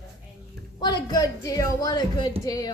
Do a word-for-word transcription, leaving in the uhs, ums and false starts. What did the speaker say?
What a good deal, what a good deal.